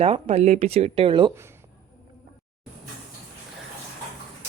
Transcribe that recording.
പല്ലേപ്പിച്ച് വിട്ടേ ഉള്ളൂ.